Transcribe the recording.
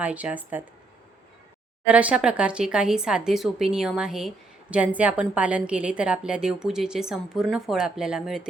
व्हायच्या असतात. तर अशा प्रकारचे काही साधे सोपे नियम आहे ज्यांचे आपण पालन केले तर आपल्या देवपूजेचे संपूर्ण फळ आपल्याला मिळते.